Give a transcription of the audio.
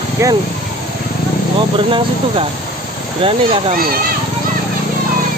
Ken, mau berenang situ kah? Berani kah kamu?